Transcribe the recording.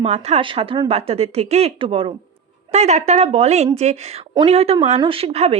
মাথা সাধারণ বাচ্চাদের থেকে একটু বড়। তাই ডাক্তাররা বলেন যে উনি হয়তো মানসিকভাবে।